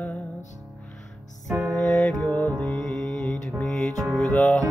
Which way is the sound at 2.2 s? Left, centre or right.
Left.